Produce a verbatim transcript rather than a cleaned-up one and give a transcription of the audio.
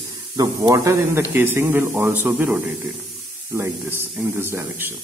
The water in the casing will also be rotated like this, in this direction.